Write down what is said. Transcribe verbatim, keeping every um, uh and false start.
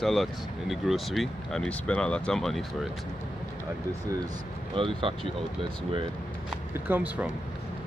A lot in the grocery and we spend a lot of money for it. And this is one of the factory outlets where it comes from.